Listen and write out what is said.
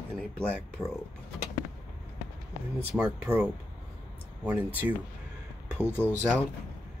and a black probe. And it's marked probe 1 and 2. Pull those out.